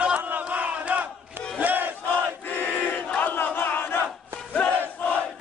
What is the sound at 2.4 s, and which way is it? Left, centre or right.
Battle cry, left.